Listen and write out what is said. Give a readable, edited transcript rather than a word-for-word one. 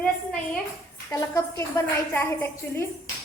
नाही आहे त्याला कप केक बनवायचे आहेत ॲक्च्युली.